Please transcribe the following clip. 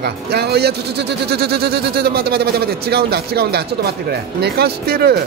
が。いや、ちょ、待って待って待って待って、違うんだ、違うんだ。ちょっと待ってくれ。寝かしてる。